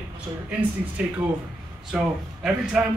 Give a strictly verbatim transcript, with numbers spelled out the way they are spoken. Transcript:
So your instincts take over. So every time.